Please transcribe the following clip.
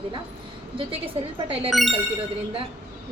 ಜೊತೆಗೆ ಸ್ವಲ್ಪ ಟೈಲರಿಂಗ್ ಕಲ್ತಿರೋದ್ರಿಂದ.